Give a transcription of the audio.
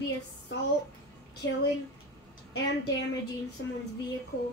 Be assault, killing, and damaging someone's vehicle.